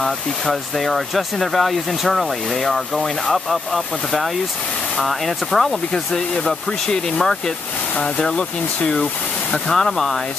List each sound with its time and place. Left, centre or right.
0.0 s speech: centre